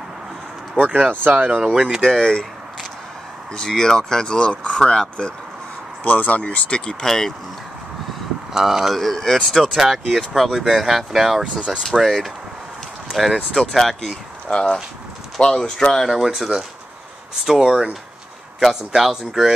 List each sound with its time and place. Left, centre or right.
0.7 s speech: right
2.2 s a sound: centre
3.5 s speech: centre
6.0 s speech: left; by 7.3 s centre
8.5 s speech: centre
11.5 s speech: centre
11.8 s speech: centre
13.5 s speech: centre
14.5 s speech: centre
16.1 s speech: centre